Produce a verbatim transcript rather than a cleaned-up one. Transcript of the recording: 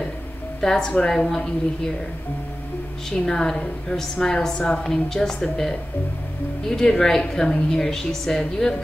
That's what I want you to hear. She nodded, her smile softening just a bit. You did right coming here, she said. You have